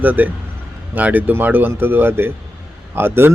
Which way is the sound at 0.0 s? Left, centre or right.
Right.